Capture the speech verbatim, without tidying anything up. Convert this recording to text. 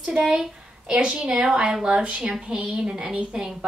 Today. As you know, I love champagne and anything.